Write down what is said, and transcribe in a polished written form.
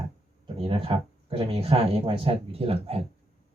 ตัวนี้นะครับ ก็จะมีค่า x y z อยู่ที่หลังแผ่น